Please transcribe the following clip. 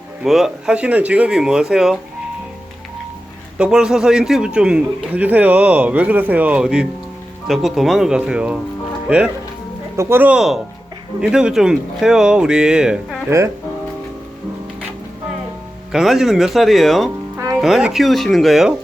뭐 하시는 직업이 뭐세요? 똑바로 서서 인터뷰 좀 해주세요. 왜 그러세요? 어디 자꾸 도망을 가세요? 예? 똑바로 인터뷰 좀 해요, 우리. 예? 강아지는 몇 살이에요? 강아지 키우시는 거예요?